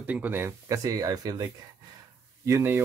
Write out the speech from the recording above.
Ko na yun kasi I feel like yun na yung